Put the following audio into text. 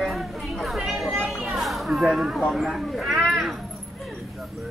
มีแฟนเป็นทอมนะ